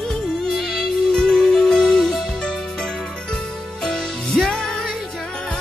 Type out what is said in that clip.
Yeah.